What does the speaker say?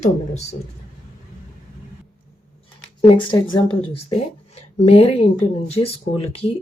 9 వస్తుంది. Next example చూస్తే Mary ఇంటి నుంచి స్కూల్కి